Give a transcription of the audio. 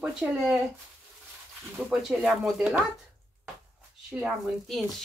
După ce le-am modelat și le-am întins.